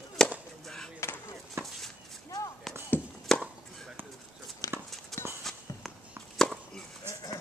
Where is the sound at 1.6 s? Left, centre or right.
Right.